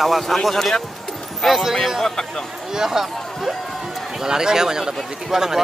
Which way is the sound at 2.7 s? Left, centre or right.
Centre.